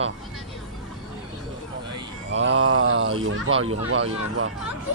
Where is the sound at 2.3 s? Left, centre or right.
Right.